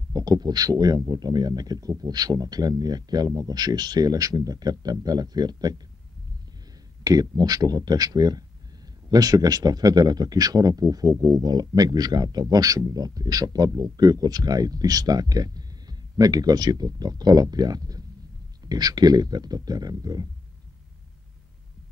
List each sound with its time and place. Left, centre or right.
0.1 s speech: right
7.0 s speech: right